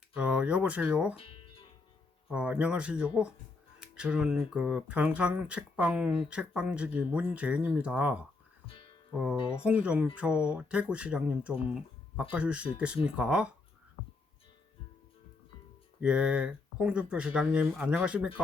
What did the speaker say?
여보세요. 안녕하세요. 저는 그 평상 책방지기 문재인입니다. 홍준표 대구시장님 좀 바꿔줄 수 있겠습니까? 예, 홍준표 시장님 안녕하십니까?